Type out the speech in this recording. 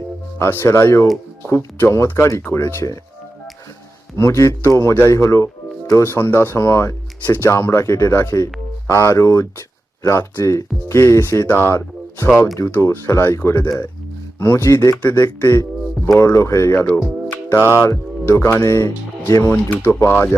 আর সেলাইও খুব চমৎকারই করেছে। মুচির তো মজাই হলো। তো সন্ধ্যার সময় সে চামড়া কেটে রাখে, আর রোজ রাত্রে কে এসে তার সব জুতো সেলাই করে দেয়। মুচি দেখতে দেখতে বড়লোক হয়ে গেল। তার দোকানে যেমন জুতো পাওয়া যায়।